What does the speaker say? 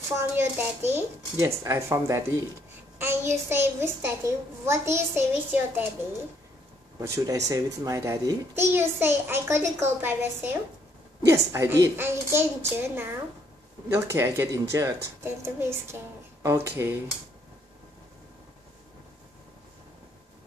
From your daddy? Yes, I from daddy. And you say with daddy. What do you say with your daddy? What should I say with my daddy? Did you say I gotta go by myself? Yes, I did. And you get injured now? Okay, I get injured. Then don't be scared. Okay.